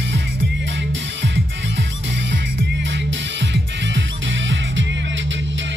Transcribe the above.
(no speech)